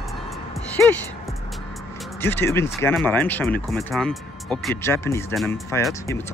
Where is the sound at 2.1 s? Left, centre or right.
Centre.